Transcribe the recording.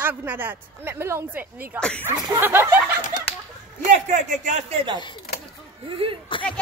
Have inna dat? Mek mi lungs get bigger. Yeah, Kurt, you can say that. Mek